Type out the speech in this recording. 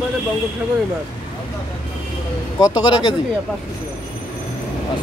বঙ্গোপসাগরের মাছ। কত করে কেজি? 500 টাকা।